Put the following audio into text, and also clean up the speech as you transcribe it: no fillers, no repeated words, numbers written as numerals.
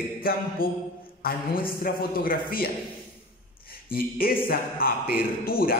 Campo a nuestra fotografía. Y esa apertura.